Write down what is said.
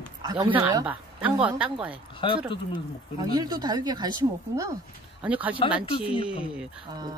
영상 아, 그래요? 안 봐. 딴 거, 딴 거 해. 하엽 뜯으면서 목소리. 아, 일도 다육이에 관심 없구나. 아니, 관심 하엽 많지. 아.